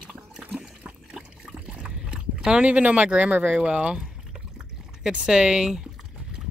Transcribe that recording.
I don't even know my grammar very well. I could say.